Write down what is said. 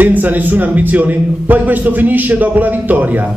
Senza nessuna ambizione, poi questo finisce dopo la vittoria.